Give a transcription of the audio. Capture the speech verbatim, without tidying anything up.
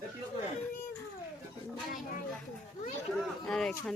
আর এখানে।